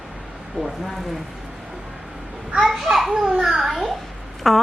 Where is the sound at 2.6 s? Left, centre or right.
Centre.